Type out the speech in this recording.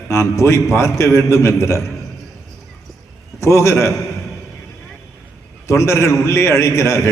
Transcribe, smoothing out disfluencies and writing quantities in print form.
நான் போய் பார்க்க வேண்டும் என்கிறார். போகிறார். தொண்டர்கள் உள்ளே அழைக்கிறார்கள்.